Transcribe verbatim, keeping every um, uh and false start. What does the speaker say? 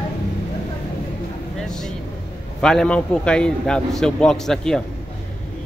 Fale mais um pouco aí da, do seu box aqui, ó.